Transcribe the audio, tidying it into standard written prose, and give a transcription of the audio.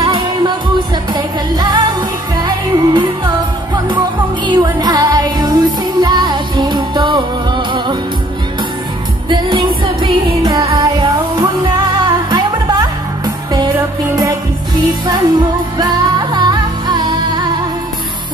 Tayo'y mag-usap, teka lang, ika'y huminto. Huwag mo kong iwan, aayusin natin to. Daling sabihin na ayaw mo na. Ayaw mo na ba? Pero pinag-isipan mo ba?